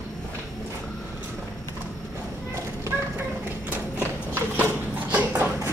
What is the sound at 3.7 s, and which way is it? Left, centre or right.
Clip-clop, right.